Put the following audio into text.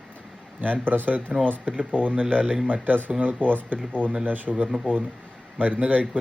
ഞാൻ പ്രസവത്തിന് ഹോസ്പിറ്റലിൽ പോകുന്നില്ല, അല്ലെങ്കിൽ മറ്റ് അസുഖങ്ങൾക്ക് ഹോസ്പിറ്റലിൽ പോകുന്നില്ല, ഷുഗറിന് പോകുന്നു, മരുന്ന് കഴിക്കില്ല.